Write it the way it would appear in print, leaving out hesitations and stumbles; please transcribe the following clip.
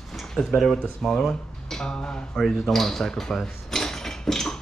It's better with the smaller one? Or you just don't want to sacrifice?